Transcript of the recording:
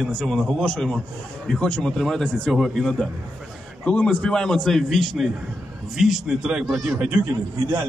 На цьому наголошуємо і хочемо триматися цього і надалі. Коли ми співаємо цей вічний, вічний трек братів Гадюкіних, геніальний.